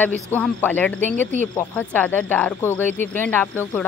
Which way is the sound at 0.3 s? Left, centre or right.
Centre.